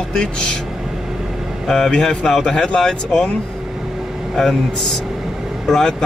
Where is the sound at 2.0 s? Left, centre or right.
Centre.